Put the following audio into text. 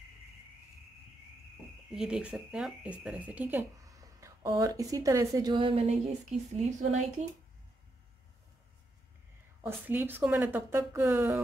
ये देख सकते हैं आप इस तरह से, ठीक है। और इसी तरह से जो है मैंने ये इसकी स्लीव्स बनाई थी और स्लीव्स को मैंने तब तक